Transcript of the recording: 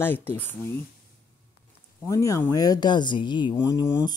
Highlight ẹ̀ fún yín. Wọ́n ní àwọn elders yìí, wọ́n ní wọ́n.